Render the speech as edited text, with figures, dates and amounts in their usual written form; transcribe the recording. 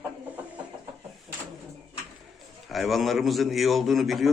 Hayvanlarımızın iyi olduğunu biliyor.